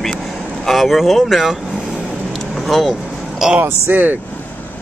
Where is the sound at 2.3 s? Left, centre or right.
Centre.